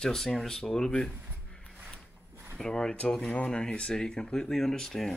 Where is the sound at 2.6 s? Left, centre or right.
Centre.